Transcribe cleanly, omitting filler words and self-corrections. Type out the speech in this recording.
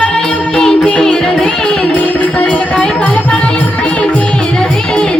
युक्तीचे रजे, देवी करेल काय कल्पना युक्तीचे रजे.